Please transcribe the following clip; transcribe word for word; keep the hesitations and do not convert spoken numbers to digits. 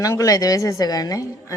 అన్నం అయితే వేసేసా కానీ.